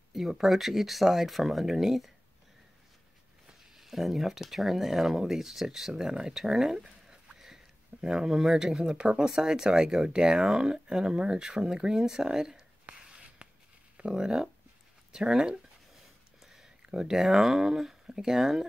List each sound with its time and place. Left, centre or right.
0.3 s speech: centre
3.7 s speech: centre
13.1 s a sound: right
14.1 s speech: centre